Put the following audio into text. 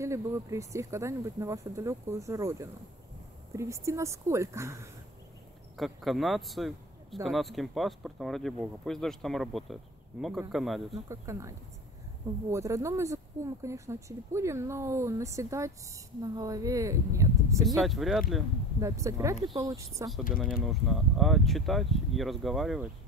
Хотели бы вы привезти их когда-нибудь на вашу далекую уже родину? Привезти насколько? Как канадцы, с канадским паспортом, ради бога. Пусть даже там работает. Но как канадец. Но как канадец. Вот. Родному языку мы, конечно, учить будем, но наседать на голове нет. Писать вряд ли. Да, писать вряд ли получится. Особенно не нужно. А читать и разговаривать.